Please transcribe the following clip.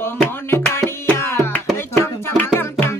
মন কাড়িয়া, এই ছম ছমা ছম ছম।